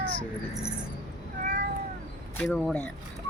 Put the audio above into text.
சரி. இது ஊடேன்.